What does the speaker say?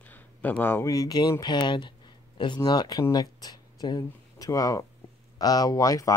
But my Wii gamepad is not connected to our Wi-Fi.